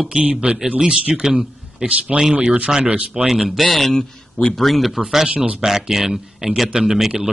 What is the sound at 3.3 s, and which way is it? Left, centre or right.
Speech, centre.